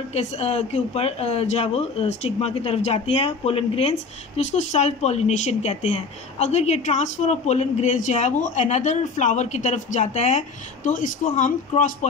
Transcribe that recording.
के ऊपर जो है वो स्टिग्मा की तरफ जाती हैं पोलन ग्रेन्स, तो इसको सेल्फ पॉलिनेशन कहते हैं। अगर ये transfer of pollen grains जो है वो अनदर फ्लावर की तरफ जाता है तो इसको हम क्रॉस।